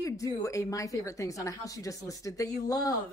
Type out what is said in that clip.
You do a My Favorite Things on a house you just listed that you love.